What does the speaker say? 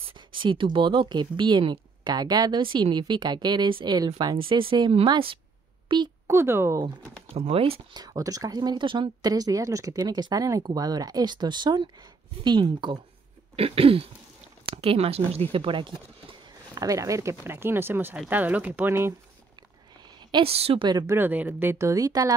Si tu bodoque viene cagado, significa que eres el fansese más picudo. Como veis, otros casimeritos son 3 días los que tienen que estar en la incubadora. Estos son 5. ¿Qué más nos dice por aquí? A ver, que por aquí nos hemos saltado lo que pone. Es super brother de todita la